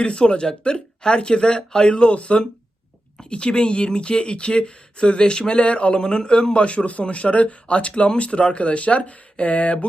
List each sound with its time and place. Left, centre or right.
0.0 s speech: left
2.1 s speech: left
3.2 s speech: left